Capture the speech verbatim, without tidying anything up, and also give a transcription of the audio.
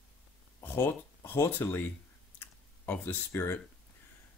Haughtily of the spirit.